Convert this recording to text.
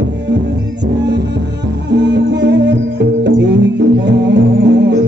Ing.